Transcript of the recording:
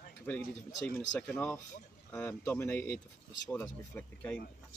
Completely different team in the second half. Dominated. The score doesn't reflect the game.